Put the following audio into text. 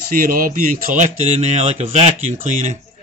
See it all being collected in there like a vacuum cleaner.